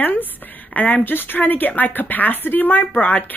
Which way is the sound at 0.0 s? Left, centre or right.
Left.